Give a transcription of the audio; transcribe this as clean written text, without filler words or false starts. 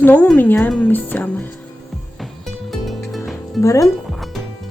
Знову міняємо місцями. Беремо.